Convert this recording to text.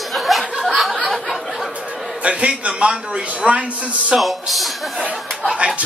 Had hidden them under his rancid socks and